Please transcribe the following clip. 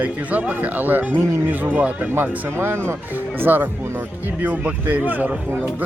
Які запахи, але мінімізувати максимально за рахунок і біобактерій, за рахунок.